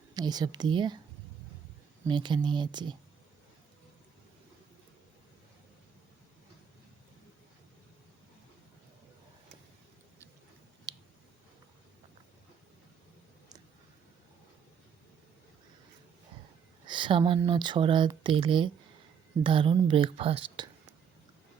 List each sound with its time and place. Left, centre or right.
0.1 s a woman's voice: centre
2.0 s speech: centre
10.9 s clicking: centre
16.8 s speech: centre